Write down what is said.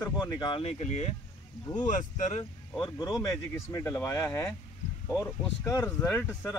को निकालने के लिए भू अस्त्र और ग्रो मैजिक इसमें डलवाया है और उसका रिजल्ट सर।